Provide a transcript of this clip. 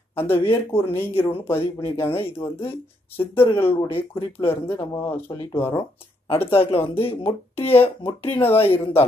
அந்த வியர்க்கூறு நீங்கிரும்னு பதிவு பண்ணியிருக்காங்க. இது வந்து சித்தர்களுடைய குறிப்பில் இருந்து நம்ம சொல்லிட்டு வரோம். அடுத்தாக்கில் வந்து முற்றினதாக இருந்தால்.